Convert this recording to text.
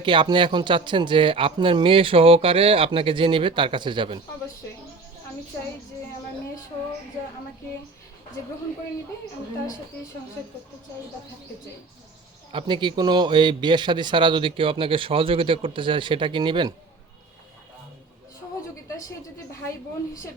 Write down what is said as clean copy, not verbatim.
কি আপনি এখন চাচ্ছেন যে আপনার মেয়ে সহকারে আপনাকে যে নেবে তার কাছে যাবেন? অবশ্যই আমি চাই যে আমার মেয়ে সহ যা আমাকে যে গ্রহণ করে নেবে, আমি তার সাথেই সংসার করতে চাই বা থাকতে চাই। আপনি কি কোনো এই বিয়ের শাদী ছাড়া যদি কেউ আপনাকে সহযোগিতা করতে চায় সেটা কি নেবেন? সহযোগিতা সে যদি ভাই বোন হিসেবে।